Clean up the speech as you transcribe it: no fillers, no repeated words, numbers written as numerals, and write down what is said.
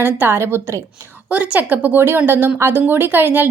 താരപുത്രി. ഒരു ചെക്കപ്പ് കൂടി ഉണ്ടെന്നും അതും കൂടി കഴിഞ്ഞാൽ.